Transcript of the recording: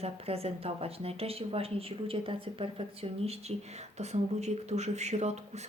Zaprezentować. Najczęściej właśnie ci ludzie tacy perfekcjoniści to są ludzie, którzy w środku są